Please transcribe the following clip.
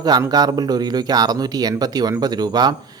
Ungarbled ഒരു കിലോയ്ക്ക് 689 രൂപ.